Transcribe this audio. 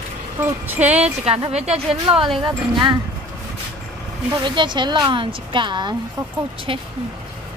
Cô chế chỉ cần thằng bé chơi chế loเลยก็เป็นnha. Thằng bé chơi chế lo chỉ cần cô chế.